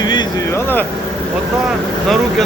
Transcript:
Дивізію, але одна на руки.